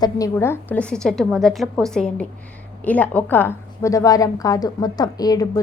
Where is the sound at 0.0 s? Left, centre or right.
Centre.